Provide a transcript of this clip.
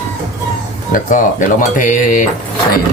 แล้วก็เดี๋ยวเรามาเทใส่